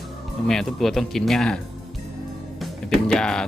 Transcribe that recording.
นกแมวทุกตัวต้องกินหญ้า มันเป็นยา